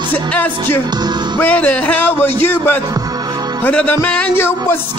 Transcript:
To ask you, where the hell were you? But another man you was.